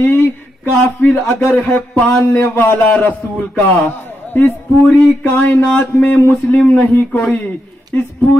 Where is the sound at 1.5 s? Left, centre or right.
Left.